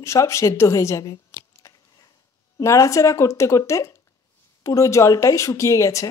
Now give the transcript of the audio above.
সব সেদ্ধ হয়ে যাবে। নাড়াচাড়া করতে করতে পুরো জলটাই শুকিয়ে গেছে।